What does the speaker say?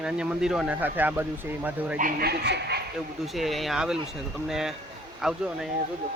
અન્ય મંદિરો અને સાથે આ બાજુ છે એ માધવરાયજીનું મંદિર છે, એવું બધું છે અહીંયા આવેલું છે. તો તમને આવજો અને જોજો.